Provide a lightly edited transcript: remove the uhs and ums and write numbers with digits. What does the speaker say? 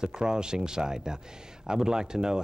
The crossing site. Now, I would like to know